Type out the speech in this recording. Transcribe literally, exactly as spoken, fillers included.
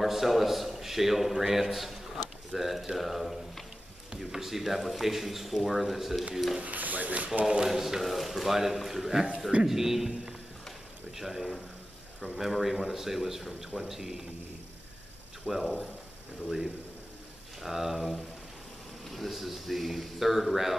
Marcellus Shale grants that um, you've received applications for. This, as you might recall, is uh, provided through Act thirteen, which I, from memory, want to say was from twenty twelve, I believe. Um, This is the third round.